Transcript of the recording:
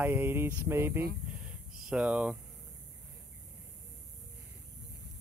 High 80s maybe. So.